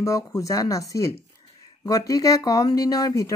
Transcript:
খোজা নাছিল। গতিকে কম দিনৰ ভিতৰতে।